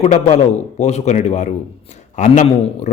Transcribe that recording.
డబ్బాలో పోసుకొనెడివారు. అన్నము.